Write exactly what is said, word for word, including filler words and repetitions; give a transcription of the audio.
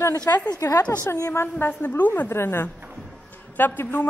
Und ich weiß nicht, gehört das schon jemandem? Da ist eine Blume drinne. Ich glaube, die Blume